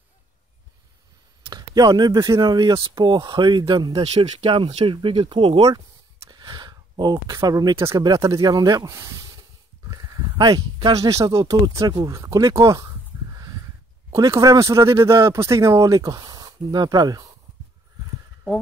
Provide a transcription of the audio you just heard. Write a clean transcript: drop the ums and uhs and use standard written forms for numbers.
Ja, nu befinner vi oss på höjden där kyrkbygget pågår. Och farbror Mika ska berätta lite grann om det. Aj, kaži nešto o tu crkvu. Koliko vreme su radili da postigne ovoliko, da napravi?